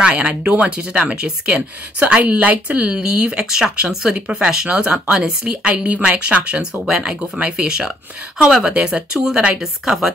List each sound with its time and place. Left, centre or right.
0.0 s speech: right
9.6 s speech: centre